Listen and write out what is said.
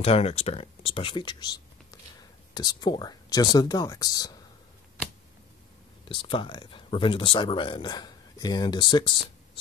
Experiment, special features. Disc 4, Genesis of the Daleks. Disc 5, Revenge of the Cybermen. And disc 6,